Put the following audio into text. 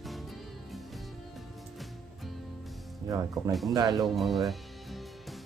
Rồi cục này cũng đai luôn mọi người.